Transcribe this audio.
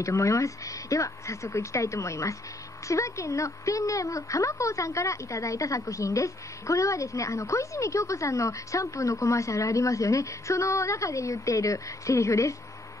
と思います。では早速いきたいと思います。千葉県のペンネーム浜子さんからいただいた作品です。これはですね、小泉今日子さんのシャンプーのコマーシャルありますよね。その中で言っているセリフです。